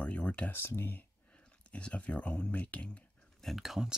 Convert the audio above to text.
Your destiny is of your own making, and consequently.